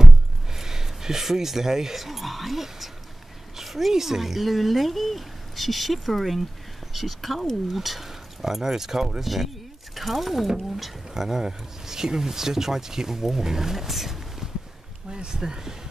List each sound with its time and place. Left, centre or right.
0.0 s speech: centre
15.0 s speech: centre